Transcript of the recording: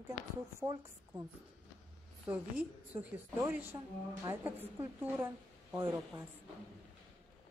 Zur Volkskunst sowie zu historischen Alltagskulturen Europas.